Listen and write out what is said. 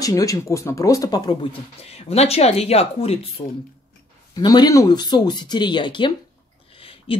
Очень-очень вкусно, просто попробуйте. Вначале я курицу намариную в соусе терияки. И